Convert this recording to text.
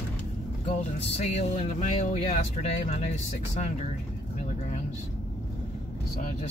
Goldenseal in the mail yesterday, my new 600 milligrams. So I just